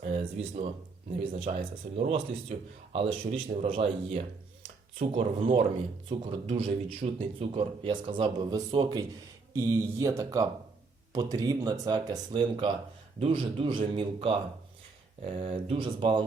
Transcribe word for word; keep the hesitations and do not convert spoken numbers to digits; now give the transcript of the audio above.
Е, Звісно, не відзначається сильнорослістю, але щорічний врожай є. Цукор в нормі, цукор дуже відчутний, цукор, я сказав би, високий. І є така потрібна ця кислинка, дуже-дуже мілка, е, дуже збалансована.